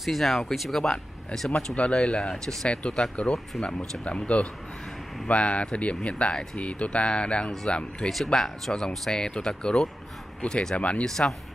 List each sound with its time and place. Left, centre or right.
0.0 s speech: centre
0.8 s speech: centre
3.2 s speech: left
8.1 s speech: centre
10.8 s speech: left
11.1 s speech: centre